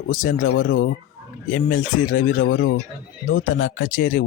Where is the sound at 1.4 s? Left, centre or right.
Left.